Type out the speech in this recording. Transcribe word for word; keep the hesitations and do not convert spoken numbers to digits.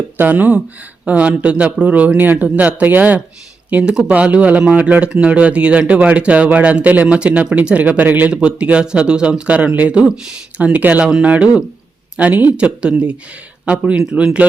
చెప్తాను అంటుంది. అప్పుడు రోహిణి అంటుంది, అత్తయ్య ఎందుకు బాలు అలా మాట్లాడుతున్నాడు అది ఇదంటే, వాడి వాడు అంతేలేమో, చిన్నప్పటి నుంచి సరిగా పెరగలేదు, బొత్తిగా చదువు సంస్కారం లేదు, అందుకే అలా ఉన్నాడు అని చెప్తుంది. అప్పుడు ఇంట్లో ఇంట్లో.